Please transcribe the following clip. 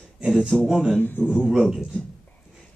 And it's a woman who wrote it.